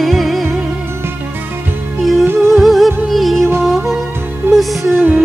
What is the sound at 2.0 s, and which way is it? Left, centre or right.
Music, centre.